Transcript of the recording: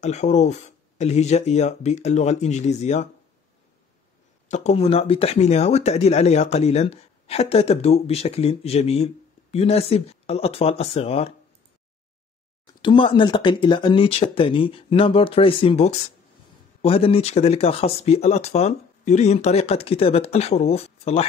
الحروف الهجائية باللغة الإنجليزية. تقومون بتحميلها والتعديل عليها قليلا حتى تبدو بشكل جميل يناسب الأطفال الصغار. ثم ننتقل إلى ال niche الثاني، Number Tracing Box، وهذا ال niche كذلك خاص بالأطفال، يريهم طريقة كتابة الحروف. فلاحظ.